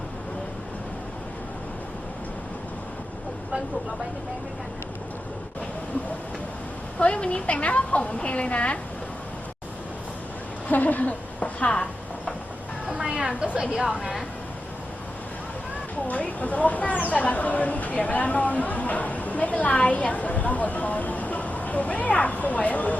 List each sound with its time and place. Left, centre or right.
7.0 s a woman's voice: left
10.7 s a woman's voice: left
12.9 s a woman's voice: right
14.0 s a woman's voice: centre
16.0 s speech: left